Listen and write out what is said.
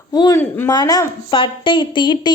உன் மனம் பட்டை தீட்டி.